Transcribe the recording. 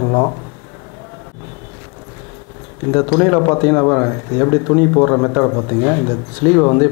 இந்த துணியில் பார்த்தீங்கன்னா இது எப்படி துணி போடுற மெத்தடை பார்த்தீங்க. இந்த ஸ்லீவை வந்து.